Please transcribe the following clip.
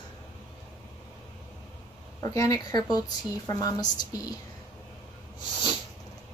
Organic herbal tea for mamas to be.